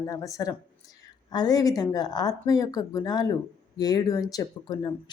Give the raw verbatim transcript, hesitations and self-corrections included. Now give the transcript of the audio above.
అవసరం. అదేవిధంగా ఆత్మ యొక్క గుణాలు ఏడు అని చెప్పుకున్నాం.